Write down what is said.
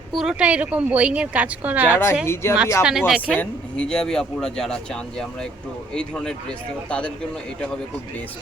পুরোটা এরকম বোয়িং এর কাজ করা যারা আছে, মাঝখানে হিজাবি আপু দেখেন। আছেন, হিজাবি আপুরা যারা চান যে আমরা একটু এই ধরনের ড্রেস নেব, তাদের জন্য এটা হবে খুব বেস্ট।